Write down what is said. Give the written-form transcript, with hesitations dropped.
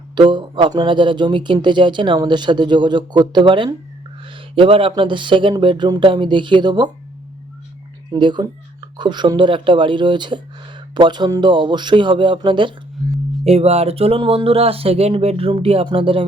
তো আপনারা যারা জমি কিনতে চাইছেন আমাদের সাথে যোগাযোগ করতে পারেন। এবার আপনাদের সেকেন্ড বেডরুমটা আমি দেখিয়ে দেবো। দেখুন, খুব সুন্দর একটা বাড়ি রয়েছে, পছন্দ অবশ্যই হবে আপনাদের। এবার চলুন বন্ধুরা, সেকেন্ড বেডরুমটি আপনাদের আমি